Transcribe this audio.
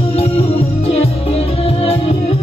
Ku menjaga.